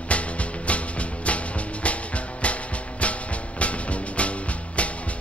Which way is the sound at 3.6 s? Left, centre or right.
Left.